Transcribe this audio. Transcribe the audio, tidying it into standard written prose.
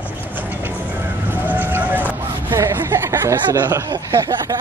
Pass it up.